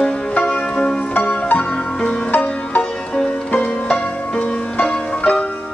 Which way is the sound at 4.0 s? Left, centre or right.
Left.